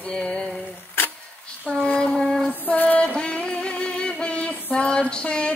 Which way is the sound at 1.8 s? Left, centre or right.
Centre.